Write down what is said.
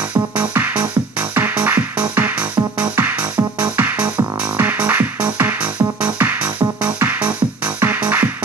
(no speech)